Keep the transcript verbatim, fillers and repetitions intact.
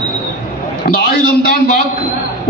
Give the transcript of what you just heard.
அந்த ஆயுதம் தான் வாக்கு.